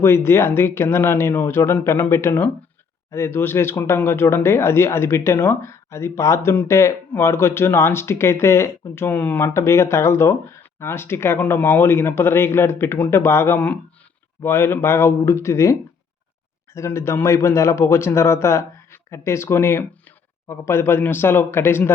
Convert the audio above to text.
పోయిద్ది. అందుకే కిందన నేను చూడండి పెనం పెట్టాను. అదే దోశలు వేసుకుంటాం కదా చూడండి, అది పెట్టాను. అది పాతదుంటే వాడుకోవచ్చు. నాన్ స్టిక్ అయితే కొంచెం మంట బేగా తగలదు. నాన్ స్టిక్ కాకుండా మామూలు ఇనప రేకులాంటిది పెట్టుకుంటే బాగా బాయిల్ బాగా ఉడుకుతుంది. ఎందుకంటే దమ్ అయిపోయింది. అలా పొగ వచ్చిన తర్వాత కట్టేసుకొని ఒక 10 నిమిషాలు కట్టేసిన.